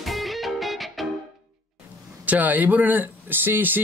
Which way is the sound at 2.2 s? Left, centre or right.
Right.